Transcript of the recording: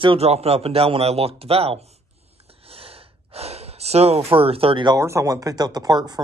Still dropping up and down when I locked the valve. So for $30, I went and picked up the part from